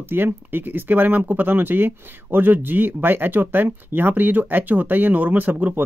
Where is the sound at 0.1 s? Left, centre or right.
Right.